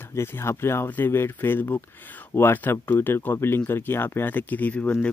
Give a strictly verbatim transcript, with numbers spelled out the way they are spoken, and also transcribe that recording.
जैसे यहाँ पर यहाँ से wait Facebook, WhatsApp, Twitter copy link करके आप यहाँ से किसी भी बंदे।